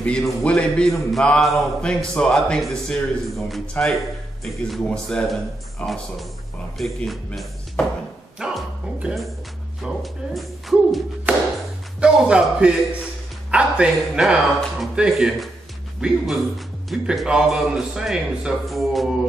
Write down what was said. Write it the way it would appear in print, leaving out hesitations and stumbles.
Beat them. Will they beat them? No, I don't think so. I think this series is going to be tight. I think it's going 7 also. But I'm picking Memphis to win. Oh, okay. Okay, cool. Those are picks. I think now, I'm thinking, we picked all of them the same except for